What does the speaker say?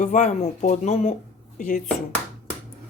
Вбиваємо по одному яйцю.